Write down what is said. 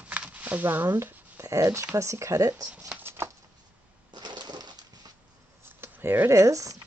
around the edge, fussy cut it. Here it is.